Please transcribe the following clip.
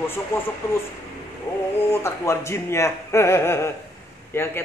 Gosok-gosok terus. Oh, tak keluar jinnya. Yang kayak.